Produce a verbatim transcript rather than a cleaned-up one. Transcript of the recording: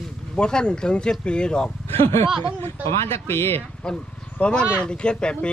บ่ทันถึงสิบปีดอก พ่อเบิ่งมัน ประมาณจักปี มันประมาณนี้เจ็ดแปดปี.